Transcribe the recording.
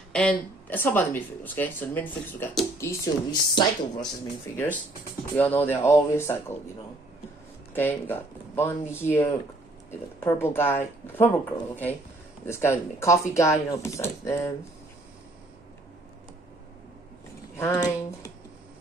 And let's talk about the minifigures, okay? So the minifigures, we got these two recycled versus minifigures. We all know they're all recycled, you know. Okay, we got Bundy here, we got the purple guy, the purple girl, okay? This guy, the coffee guy, you know, besides them. Behind.